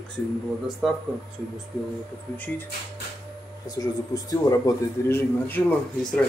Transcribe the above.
Сегодня была доставка, сегодня успел его подключить. Сейчас уже запустил, работает в режиме отжима. Здесь.